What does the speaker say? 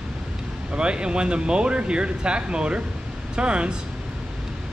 All right, and when the motor here, the tach motor, turns,